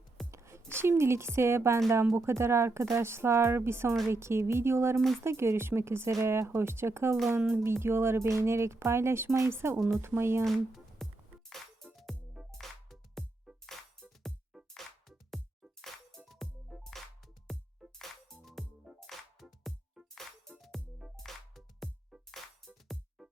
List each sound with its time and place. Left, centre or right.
0.3 s speech: right
10.4 s music: centre
15.8 s music: centre
18.0 s music: centre